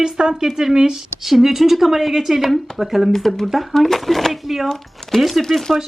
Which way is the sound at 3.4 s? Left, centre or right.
Centre.